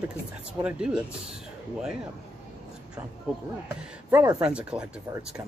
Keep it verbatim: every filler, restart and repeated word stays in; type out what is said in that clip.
Because that's what I do. That's who I am. The Drunk Polkaroo. From our friends at Collective Arts.